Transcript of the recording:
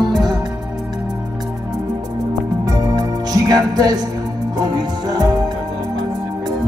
Gigantesca come il sole.